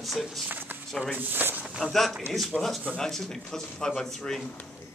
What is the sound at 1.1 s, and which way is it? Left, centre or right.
Speech, right.